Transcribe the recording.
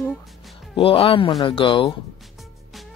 Well, I'm gonna go.